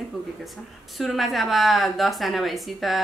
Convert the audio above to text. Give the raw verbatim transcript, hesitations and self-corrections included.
पुगेको छ। सुरुमा चाहिँ अब दसजना भएपछि त।